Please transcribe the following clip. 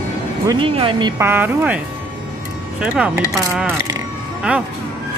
เฮ้ยนี่ไงมีปลาด้วย ใช่เปล่ามีปลา เอ้า